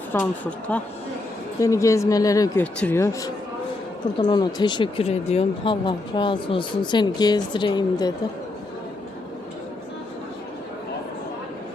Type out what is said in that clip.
Frankfurt'a. Beni gezmelere götürüyor. Buradan ona teşekkür ediyorum. Allah razı olsun. Seni gezdireyim dedi.